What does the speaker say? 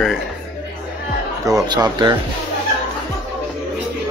Great. Go up top there.